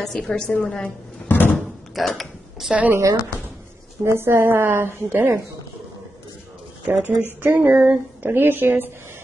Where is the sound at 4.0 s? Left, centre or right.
Right.